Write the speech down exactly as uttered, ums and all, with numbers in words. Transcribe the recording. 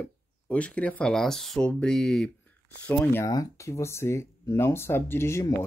Hoje eu queria falar sobre sonhar que você não sabe dirigir moto.